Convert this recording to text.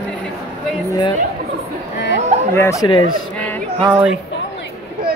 Yep. Yes, it is. Holly.